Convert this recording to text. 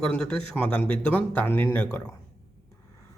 জোটের সমাধান বিদ্যমান তা নির্ণয় করো।